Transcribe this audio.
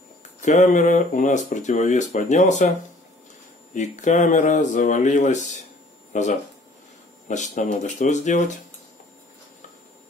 Камера, у нас противовес поднялся, и камера завалилась назад. Значит, нам надо что сделать?